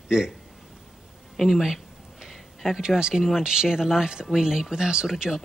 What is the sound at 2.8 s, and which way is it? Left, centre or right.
Speech, centre.